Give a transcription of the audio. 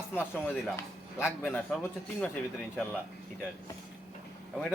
5 মাস সময় দিলাম, লাগবে না, সর্বোচ্চ 3 মাসের ভিতরে ইনশাল্লাহ হিট আসবে। এবং এটা।